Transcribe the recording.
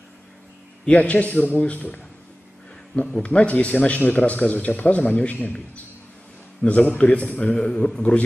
И отчасти другую историю. Но вы понимаете, если я начну это рассказывать абхазам, они очень обидятся. Назовут грузинским.